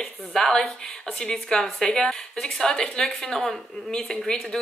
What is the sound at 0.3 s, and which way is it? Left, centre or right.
A woman's voice, centre.